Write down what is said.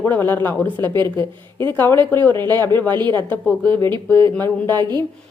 கூட வளரலாம் ஒரு சில பேருக்கு. இது கவலைக்குரிய ஒரு நிலை. அப்படியே வலி, ரத்தப்போக்கு, வெடிப்பு இது மாதிரி உண்டாகி.